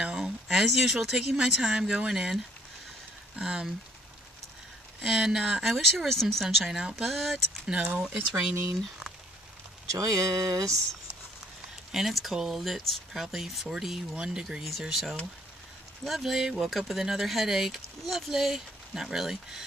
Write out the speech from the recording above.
As usual, taking my time going in. And I wish there was some sunshine out, but no, it's raining. Joyous. And it's cold. It's probably 41 degrees or so. Lovely. Woke up with another headache. Lovely. Not really.